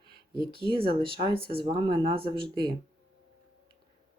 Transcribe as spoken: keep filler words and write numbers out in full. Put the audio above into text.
які залишаються з вами назавжди.